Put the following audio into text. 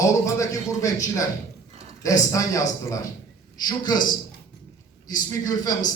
Avrupa'daki gurbetçiler destan yazdılar. Şu kız, ismi Gülfem.